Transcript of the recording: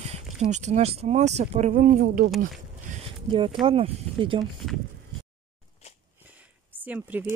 Потому что наш сломался, паровым неудобно делать. Ладно, идем. Всем привет.